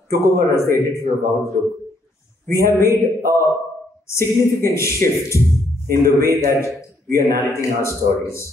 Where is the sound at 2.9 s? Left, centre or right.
Right.